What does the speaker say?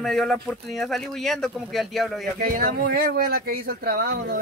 Me dio la oportunidad, salí huyendo como que al diablo había Que hay una mujer fue la que hizo el trabajo, ¿no?